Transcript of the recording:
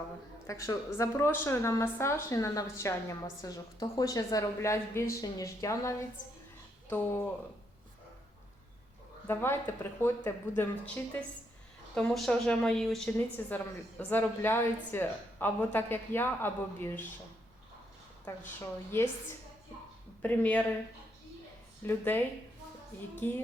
Так що запрошую на масаж і на навчання масажу. Хто хоче заробляти більше, ніж я навіть, то давайте, приходьте, будемо вчитись, тому що вже мої учениці заробляють або так, як я, або більше. Так що є приміри людей, які